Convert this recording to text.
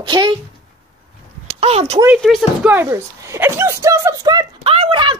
Okay? I have 23 subscribers. If you still subscribe, I would have